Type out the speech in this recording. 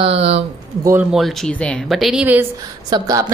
गोलमोल चीज़ें हैं। But anyways सबका अपना।